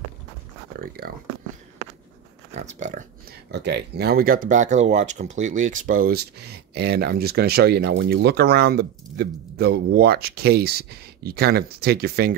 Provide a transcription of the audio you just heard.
There we go. That's better. Okay, now we got the back of the watch completely exposed, and I'm just going to show you now. When you look around the watch case, you kind of take your finger.